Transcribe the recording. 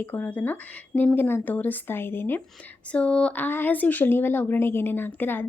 ಅನ್ನೋದನ್ನು ನಿಮಗೆ ನಾನು ತೋರಿಸ್ತಾ ಇದ್ದೀನಿ. So as usual ನೀವೆಲ್ಲ ಒಗ್ಗರಣೆಗೆ ಏನೇನು ಹಾಕ್ತೀರಾ.